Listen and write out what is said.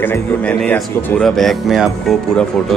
जैसे कि मैंने इसको पूरा बैक में आपको पूरा फोटो।